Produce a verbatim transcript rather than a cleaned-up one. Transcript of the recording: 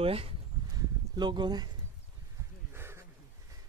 है लोगों ने।